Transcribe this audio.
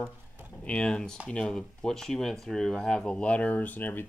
And you know what she went through. I have the letters and everything.